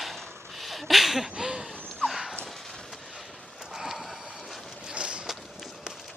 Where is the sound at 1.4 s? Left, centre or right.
Right.